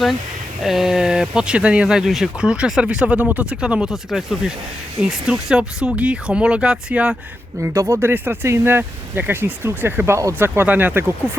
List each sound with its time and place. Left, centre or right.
0.6 s speech: centre
7.6 s speech: right